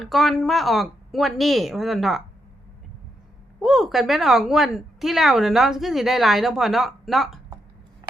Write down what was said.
ก่อนมาออกงวดนี้ว่าซั่นเถาะ อู้ คันแม่นออกงวดที่แล้วน่ะเนาะ คือสิได้หลายเนาะพ่อเนาะ เนาะ